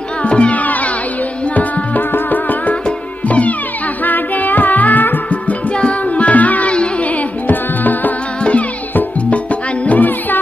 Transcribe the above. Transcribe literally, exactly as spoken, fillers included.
Ayeuna hahadean jeung manehna anu.